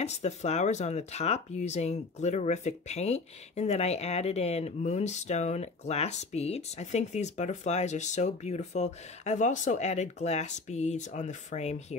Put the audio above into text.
The flowers on the top using Glitterific paint, and then I added in moonstone glass beads. I think these butterflies are so beautiful. I've also added glass beads on the frame here.